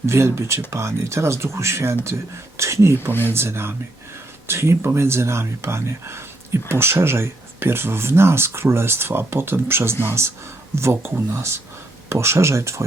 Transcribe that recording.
Wielbię Cię, Panie. I teraz, Duchu Święty, tchnij pomiędzy nami. Tchnij pomiędzy nami, Panie, i poszerzaj wpierw w nas królestwo, a potem przez nas, wokół nas. Poszerzaj Twoje